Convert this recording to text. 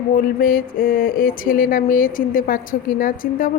বলবে এ ছেলে না মেয়ে চিনতে পারছো কি না, চিনতে।